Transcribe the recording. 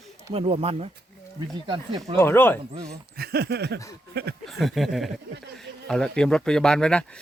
เหมือนหัวมันไหม วิธีการเสียบ โอ้ร้อย เอาละเตรียมรถพยาบาลไว้นะ